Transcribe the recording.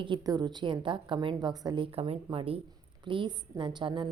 ಹೇಗಿತ್ತು ರುಚಿ ಅಂತ ಕಮೆಂಟ್ ಬಾಕ್ಸಲ್ಲಿ ಕಮೆಂಟ್ ಮಾಡಿ ಪ್ಲೀಸ್. ನನ್ನ ಚಾನಲ್.